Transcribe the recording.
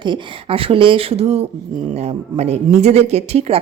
আসলে শুধু মানে নিজেদেরকে ঠিক।